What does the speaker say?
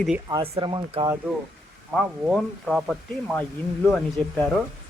ఇది ఆశ్రమం కాదు, మా ఓన్ ప్రాపర్టీ, మా ఇండ్లు అని చెప్పారు.